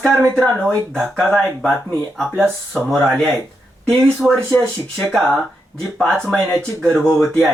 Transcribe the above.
नमस्कार मित्रांनो, एक धक्कादायक बातमी आपल्या समोर आली आहे. 23 वर्षीय शिक्षिका जी 5 महिन्याची गर्भवती आहे.